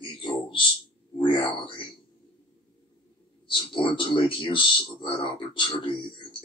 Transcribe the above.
Ego's reality. It's important to make use of that opportunity and